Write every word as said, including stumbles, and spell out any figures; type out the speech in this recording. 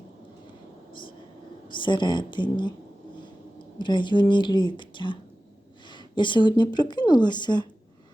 Всередині, в районі ліктя. Я сьогодні прокинулася.